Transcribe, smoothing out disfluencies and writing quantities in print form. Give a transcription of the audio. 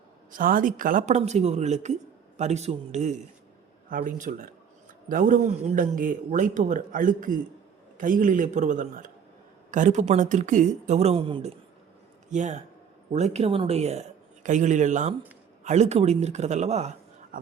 சாதி கலப்படம் செய்பவர்களுக்கு பரிசு உண்டு அப்படின்னு சொல்றார். கௌரவம் உண்டங்கே உழைப்பவர் அழுக்கு கைகளிலே பெறுவதன்னார். கருப்பு பணத்திற்கு கௌரவம் உண்டு. ஏன்? உழைக்கிறவனுடைய கைகளிலெல்லாம் அழுக்கு வடிந்திருக்கிறதல்லவா?